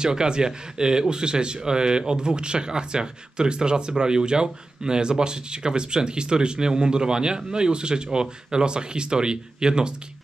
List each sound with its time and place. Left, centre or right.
0.0 s speech: right